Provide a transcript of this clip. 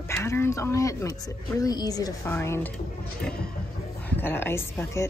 Patterns on it makes it really easy to find. Got an ice bucket.